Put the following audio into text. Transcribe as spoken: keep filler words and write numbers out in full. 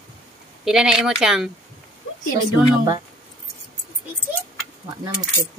Pila na imo, Chang? I don't know. Wa na mo.